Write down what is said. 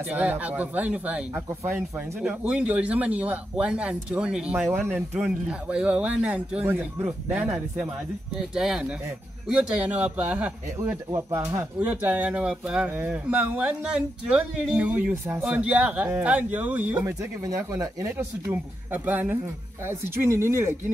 Ako Sana bwana. fine fine. Ako fine fine, si ndio? Huyu ndio ulisema ni one and only. My one and only. Ah, wa one and only. Ngoja bro, Diana alisema aje? Eh, Diana. Eh. Huyo Diana wa paha. Eh, huyo wa paha. Huyo Diana wa paha. Eh. My one and only. Ni huyu sasa. Ondiaka. Eh. Ah, ndio huyu. Umecheki venye ako na inaitwa sutumbu. Hapana. Ah, sijui ni nini lakini.